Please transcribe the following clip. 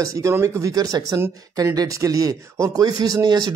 Economic weaker section candidates के लिए, और कोई फीस नहीं है।